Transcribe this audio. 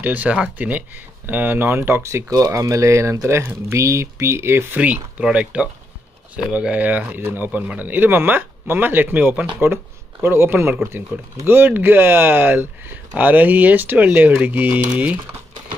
Details ಹಾಕ್ತೀನಿ. ನಾನ್ ಟಾಕ್ಸಿಕ್ಕು, ಆಮೇಲೆ ಏನಂತಾರೆ BPA free product. So ಇವಾಗ ಇದನ್ನು ಓಪನ್ ಮಾಡೋಣ. ಇದು ಮಮ್ಮ ಮಮ್ಮ let me open. ಕೊಡು ಕೊಡು, ಓಪನ್ ಮಾಡ್ಕೊಡ್ತೀನಿ ಕೊಡು. ಗುಡ್ ಗರ್ಲ್ ಆರೋಹಿ, ಎಷ್ಟು ಒಳ್ಳೆ ಹುಡುಗಿ.